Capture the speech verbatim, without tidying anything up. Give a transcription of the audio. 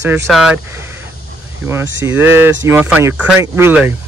Passenger side. You wanna see this. You wanna find your crank relay.